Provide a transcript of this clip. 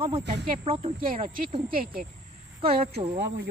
Koj muaj cov ncej plaub tug ncej los tsib tug ncej ces koj yuav tsum mus.